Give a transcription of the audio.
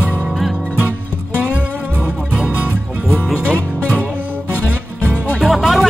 Tuh, taruh.